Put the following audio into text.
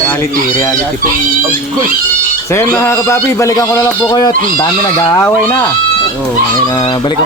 Reality, reality po. So yun mga kapapi, balikan ko na lang po kayo at ang dami nag-aaway na. Oh, ayun, balikan.